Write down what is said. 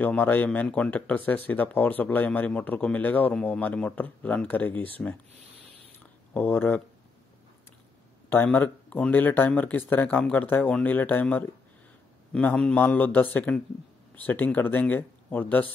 जो हमारा ये मेन कॉन्टेक्टर से सीधा पावर सप्लाई हमारी मोटर को मिलेगा और वो हमारी मोटर रन करेगी इसमें। और timer, on delay timer किस तरह काम करता है? On delay timer में हम मान लो 10 सेकंड सेटिंग कर देंगे और 10